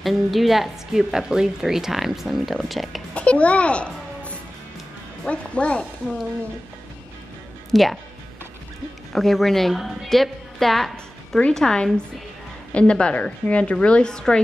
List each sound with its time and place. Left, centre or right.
0.0 s a woman's voice: centre
3.2 s a child's voice: centre
7.7 s a woman's voice: centre
9.1 s a woman's voice: centre